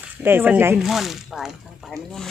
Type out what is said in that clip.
ได้ส่ำใด ขึ้นฮ้อนปลาย ทางปลายมันยัง